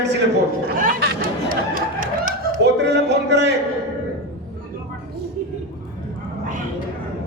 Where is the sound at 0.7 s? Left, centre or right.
Right.